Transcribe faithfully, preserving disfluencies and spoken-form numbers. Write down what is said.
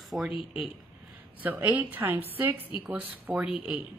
forty-eight. So eight times six equals forty-eight.